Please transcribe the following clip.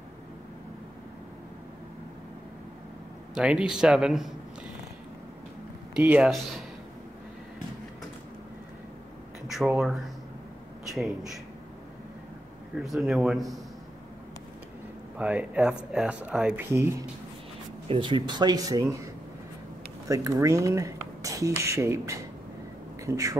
97 DS controller change. Here's the new one by FSIP. It is replacing the green T-shaped controller.